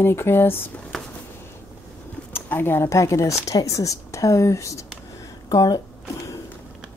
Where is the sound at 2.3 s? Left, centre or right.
Left.